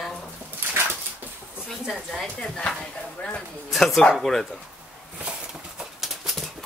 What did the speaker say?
すーちゃんじゃ相手にならないからブランディに。早速怒られた。